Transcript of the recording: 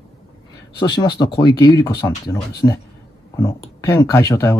そうしますと、小池百合子さんっていうのはですね、このペン楷書体を